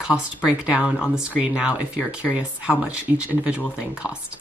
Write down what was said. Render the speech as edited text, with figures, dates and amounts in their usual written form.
cost breakdown on the screen now if you're curious how much each individual thing cost.